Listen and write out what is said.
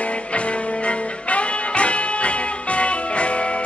(no speech)